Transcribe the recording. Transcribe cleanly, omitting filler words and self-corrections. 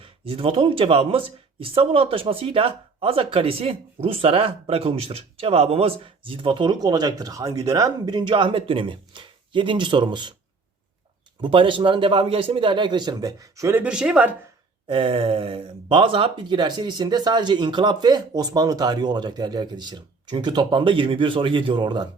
Zitvatoruk cevabımız İstanbul Antlaşması ile Azak Kalesi Ruslara bırakılmıştır. Cevabımız Zitvatoruk olacaktır. Hangi dönem? 1. Ahmet dönemi. 7. sorumuz. Bu paylaşımların devamı gelsin mi değerli arkadaşlarım? Ve şöyle bir şey var. Bazı hap bilgiler serisinde sadece İnkılap ve Osmanlı tarihi olacak değerli arkadaşlarım. Çünkü toplamda 21 soru geliyor oradan.